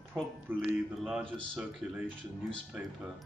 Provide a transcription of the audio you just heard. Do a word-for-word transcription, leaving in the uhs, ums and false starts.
Probably the largest circulation newspaper.